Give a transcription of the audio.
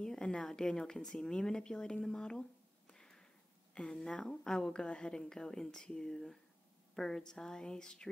And now Daniel can see me manipulating the model. And now I will go ahead and go into Birdseye.